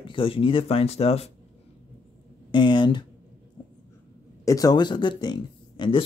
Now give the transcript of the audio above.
Because you need to find stuff, and it's always a good thing. And this